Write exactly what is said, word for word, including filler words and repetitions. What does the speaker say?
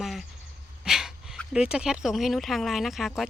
มา หรือจะแคปส่งให้นุชทางไลน์นะคะ ก็